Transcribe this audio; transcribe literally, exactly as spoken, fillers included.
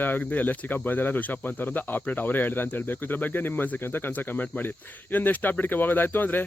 L S G ಬರ್ದಾರ ಋಷಭ್ ಪಂತ್ ಅವರಿಂದ update ಅವರೇ ಹೇಳಿದ್ರ ಅಂತ ಹೇಳ್ಬೇಕು. ಇದ್ರ ಬಗ್ಗೆ ನಿಮ್ಮ ಅನಿಸಿಕೆ ಅಂತ ಕನ್ಸ ಕಮೆಂಟ್ ಮಾಡಿ. ಇನ್ನೊಂದು ನೆಕ್ಸ್ಟ್ ಅಪ್ಡೇಟ್ಗೆ ಹೋಗೋದಾಯ್ತು ಅಂದರೆ.